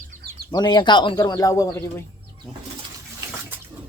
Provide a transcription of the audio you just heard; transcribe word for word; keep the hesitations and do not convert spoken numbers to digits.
Mao na iyang kaon karong adlaw, mga kajiboy.